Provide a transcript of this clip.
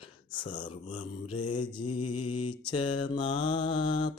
സർവം രചിച്ച നാഥ.